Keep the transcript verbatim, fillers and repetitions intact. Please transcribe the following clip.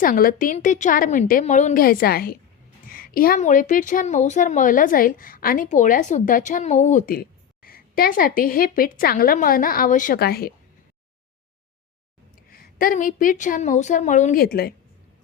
चांगलं तीन ते चार मिनिटे मळून घ्यायचं आहे. ह्यामुळे पीठ छान मऊसर मळलं जाईल आणि पोळ्यासुद्धा छान मऊ होतील. त्यासाठी हे पीठ चांगलं मळणं आवश्यक आहे. तर मी पीठ छान मऊसर मळून घेतलंय.